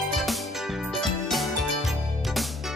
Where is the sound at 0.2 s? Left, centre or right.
Centre.